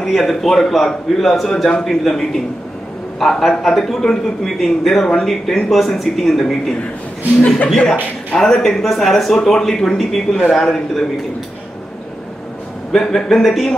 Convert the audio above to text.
At the 4 o'clock, we will also jump into the meeting. At the 225th meeting, there are only 10 persons sitting in the meeting. Yeah, another 10 person added, so totally 20 people were added into the meeting. When the team